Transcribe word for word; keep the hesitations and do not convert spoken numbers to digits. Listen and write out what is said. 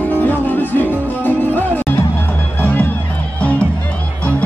Yallah bizi.